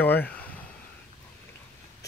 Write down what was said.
Anyway,